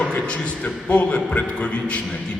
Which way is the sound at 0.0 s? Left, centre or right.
Left.